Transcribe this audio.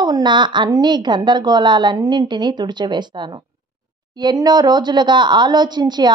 ఉన్న అన్ని గందరగోళాలన్నింటినీ తుడిచివేస్తాను. ఎన్నో రోజులుగా ఆలోచించి.